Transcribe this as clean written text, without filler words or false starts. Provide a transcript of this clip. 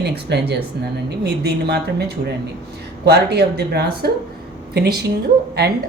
నేను ఎక్స్ప్లెయిన్ చేస్తున్నానండి, మీరు దీన్ని మాత్రమే చూడండి. Quality of the brass, finishing and.